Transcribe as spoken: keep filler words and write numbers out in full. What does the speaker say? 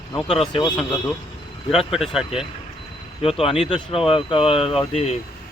ನೌಕರರ ಸೇವಾ ಸಂಘದ್ದು ವಿರಾಜಪೇಟೆ ಶಾಖೆ ಇವತ್ತು ಅನಿರ್ದಿಷ್ಟ ಅವಧಿ.